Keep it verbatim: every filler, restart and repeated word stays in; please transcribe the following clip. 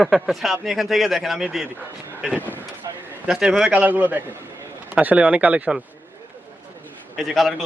আচ্ছা, আপনি এখান থেকে দেখেন, আমি দিয়ে দিই। এই যে জাস্ট এভাবে কালারগুলো দেখেন। আসলে অনেক কালেকশন। এই যে কালারগুলো।